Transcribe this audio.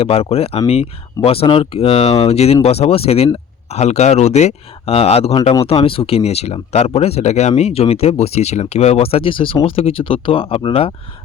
বার করে আমি বসানোর যেদিন বসাবো সেদিন হালকা রোদে আধ ঘন্টা মতো আমি শুকিয়ে নিয়েছিলাম। তারপরে সেটাকে আমি জমিতে বসিয়েছিলাম। কীভাবে বসাচ্ছি সে সমস্ত কিছু তথ্য আপনারা